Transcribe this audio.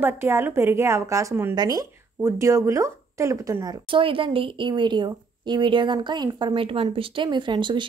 భత్యాలు పెరిగే అవకాశం ఉందని ఉద్యోగులు తెలుపుతున్నారు. సో ఇదండి ఈ వీడియో. ఈ వీడియో కనుక ఇన్ఫర్మేటివ్ అనిపిస్తే మీ ఫ్రెండ్స్కి.